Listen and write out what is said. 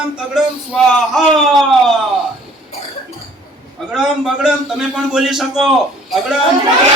તગડમ સ્વાહા. અગડમ બગડમ તમે પણ બોલી શકો. અગડમ.